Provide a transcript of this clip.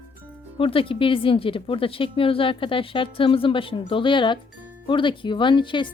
Buradaki bir zinciri burada çekmiyoruz arkadaşlar. Tığımızın başını dolayarak buradaki yuvanın içerisine